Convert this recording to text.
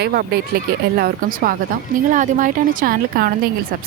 Live അപ്ഡേറ്റിലേക്ക് എല്ലാവർക്കും സ്വാഗതം. നിങ്ങൾ ആദ്യമായിട്ടാണ് ചാനൽ കാണുന്നതെങ്കിൽ.